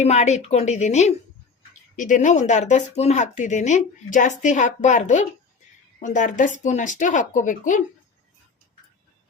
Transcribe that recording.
ಮಾಡಿ ಇಟ್ಕೊಂಡಿದ್ದೀನಿ. ಇದನ್ನು ಒಂದು ಅರ್ಧ ಸ್ಪೂನ್ ಹಾಕ್ತಿದ್ದೀನಿ, ಜಾಸ್ತಿ ಹಾಕಬಾರ್ದು, ಒಂದು ಅರ್ಧ ಸ್ಪೂನಷ್ಟು ಹಾಕ್ಕೋಬೇಕು.